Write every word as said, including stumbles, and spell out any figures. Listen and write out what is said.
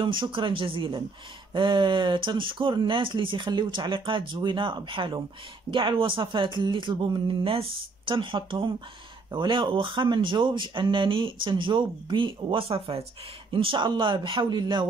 شكرا جزيلا. أه تنشكر الناس اللي تيخليو تعليقات زوينة بحالهم. كاع الوصفات اللي طلبوا من الناس تنحطهم، ولا واخا ما نجاوبش انني تنجاوب بوصفات ان شاء الله بحول الله.